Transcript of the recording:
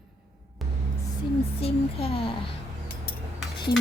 ซิมซิมค่ะ ชิม